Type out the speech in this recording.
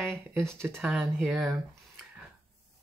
Hi, it's Jatan here.